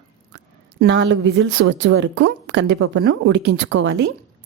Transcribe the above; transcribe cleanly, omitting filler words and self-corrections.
4 whistles వచ్చే వరకు కందిపప్పును ఉడికించుకోవాలి.